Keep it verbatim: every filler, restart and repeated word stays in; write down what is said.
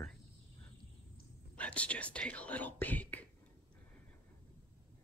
Let's just take a little peek.